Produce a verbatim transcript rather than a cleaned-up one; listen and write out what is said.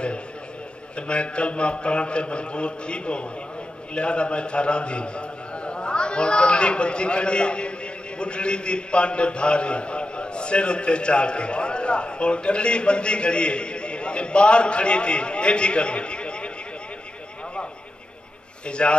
ते मैं कलमा पढ़ण ते मजबूर थी पवां, लिहाजा मैं इत्थां रांदी नहीं। हुण गठड़ी बद्धी खड़ी है, बुढ़ड़ी दी पंड भारी सिर उत्ते चा के। हुण गठड़ी बद्धी खड़ी है ते बाहर खड़ी थी डेढी करूं। इजाज़त।